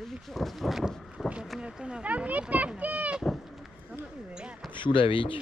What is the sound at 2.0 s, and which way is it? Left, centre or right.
Speech, right.